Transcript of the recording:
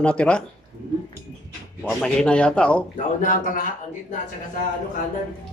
Natira? Mukhang mahina yata, oh. Nauna ang gitna at saka sa ano, kanan.